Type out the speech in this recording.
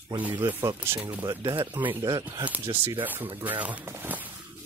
When you lift up the shingle. But that, I mean, that, I could just see that from the ground.